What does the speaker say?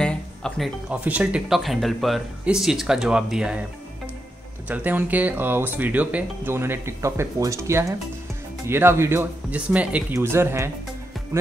अपने official TikTok handle पर इस चीज़ का जवाब दिया है। तो चलते हैं उनके उस वीडियो पे जो उन्होंने टिकटॉक पे पोस्ट किया है। ये रहा वीडियो जिसमें एक यूज़र हैं,